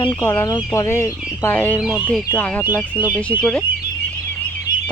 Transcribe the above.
করানোর পরে পায়ের মধ্যে একটু আঘাত লাগছিল বেশি করে।